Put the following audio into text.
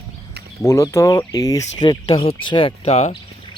মূলত এই স্ট্রিটটা হচ্ছে একটা